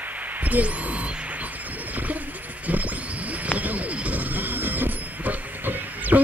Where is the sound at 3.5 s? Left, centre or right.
Right.